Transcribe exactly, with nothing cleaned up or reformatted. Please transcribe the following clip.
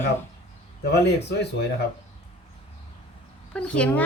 ครับ แต่ว่าเลขสวยๆนะครับ เพิ่นเขียน